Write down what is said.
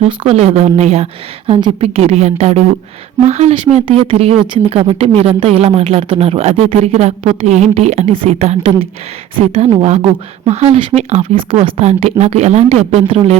చూసుకోలేదు అన్నయ్య అని చెప్పి గిరి అంటాడు. మహాలక్ష్మి అత్తయ్య తిరిగి వచ్చింది కాబట్టి మీరంతా ఇలా మాట్లాడుతున్నారు, అదే తిరిగి రాకపోతే ఏంటి అని సీత అంటుంది. సీత నువ్వు ఆగు, మహాలక్ష్మి ఆఫీస్కి వస్తా అంటే నాకు ఎలాంటి అభ్యంతరం లేదు.